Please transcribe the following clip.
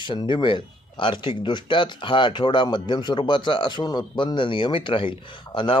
संधी मिळेल. आर्थिकदृष्ट्याच हा आठवडा मध्यम स्वरूपाचा असून उत्पन्न नियमित राहील.